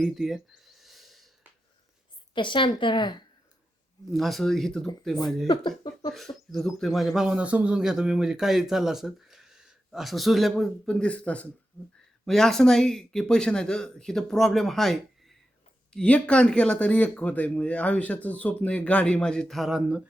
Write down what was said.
येते. ते शांत राहा. असं इथं दुखतंय माझ्या, इथं दुखतंय माझ्या भावना समजून घ्या तुम्ही. म्हणजे काय चाललं असेल असं सुजल्या पण पण दिसत असेल. म्हणजे असं नाही की पैसे नाही, तर इथं प्रॉब्लेम आहे. एक कांड केला तरी एक होत आहे. म्हणजे आयुष्याचं स्वप्न एक गाडी माझी थार आणणं.